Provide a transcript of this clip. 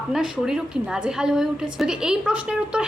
আপনার শরীরও কি নাজেহাল হয়ে উঠেছে? যদি এই প্রশ্নের উত্তর